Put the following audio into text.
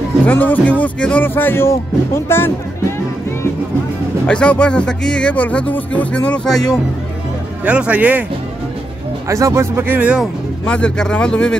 Los ando busque y busque, no los hallo. ¿Juntan? Ahí está, pues, hasta aquí llegué, pero los ando busque y busque, no los hallo. Ya los hallé. Ahí está, pues, un pequeño video más del Carnaval 2020.